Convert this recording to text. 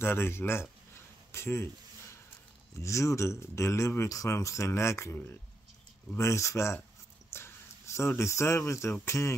That is left. Period. Judah delivered from Sennacherib. Verse 5. So the servants of King